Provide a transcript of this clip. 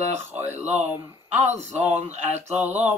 לעולם, אזן את עולם.